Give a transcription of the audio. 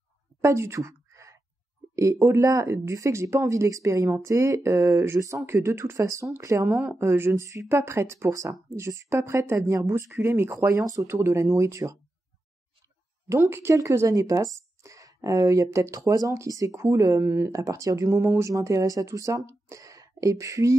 Pas du tout. Et au-delà du fait que j'ai pas envie de l'expérimenter, je sens que de toute façon, clairement, je ne suis pas prête pour ça. Je suis pas prête à venir bousculer mes croyances autour de la nourriture. Donc, quelques années passent. Il y a peut-être 3 ans qui s'écoulent à partir du moment où je m'intéresse à tout ça. Et puis,